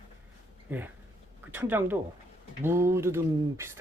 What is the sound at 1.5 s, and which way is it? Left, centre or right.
Speech, centre.